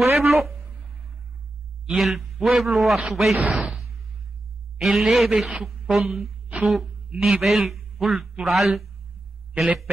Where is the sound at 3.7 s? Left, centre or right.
Centre.